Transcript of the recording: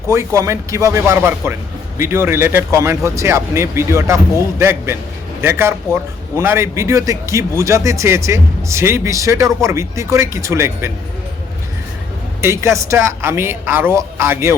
কই কমেন্ট কিভাবে বারবার করেন? Video related comment হচ্ছে আপনি ভিডিওটা ফুল দেখবেন, দেখার পর ওনার এই ভিডিওতে কি বোঝাতে চেয়েছে সেই বিষয়টার উপর ভিত্তি করে কিছু লিখবেন। এই কাজটা আমি আরও আগে।